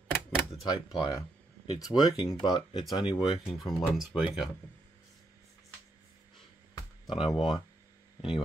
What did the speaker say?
with the tape player. It's working, but it's only working from one speaker. Don't know why. Anyway.